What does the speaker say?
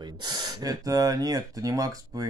Это нет, это не Макс Пейн.